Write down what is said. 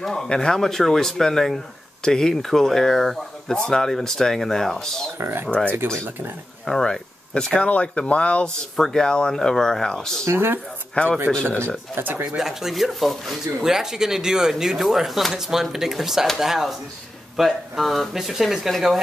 And how much are we spending to heat and cool air that's not even staying in the house? Correct. Right. That's a good way of looking at it. All right. It's kind of like the miles per gallon of our house. Mm-hmm. How efficient is it? That's a great way. Actually beautiful. We're actually going to do a new door on this one particular side of the house. But Mr. Tim is going to go ahead.